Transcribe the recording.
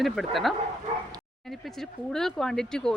പ്രയോജനപ്പെടുത്തണം. ഞാനിപ്പോൾ ഇച്ചിരി കൂടുതൽ ക്വാണ്ടിറ്റി.